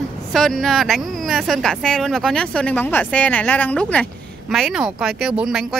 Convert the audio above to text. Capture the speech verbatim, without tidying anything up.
Sơn đánh sơn cả xe luôn bà con nhé, sơn đánh bóng cả xe này, la răng đúc này, máy nổ còi kêu bốn bánh quay.